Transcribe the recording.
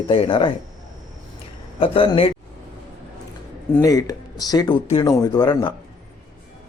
येणार आहे. आता नेट, सेट उत्तीर्ण उमेदवारांना.